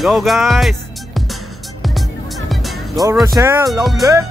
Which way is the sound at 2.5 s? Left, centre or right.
Centre.